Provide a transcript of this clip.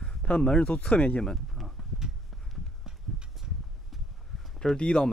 它的门是从侧面进门啊。这是第一道门。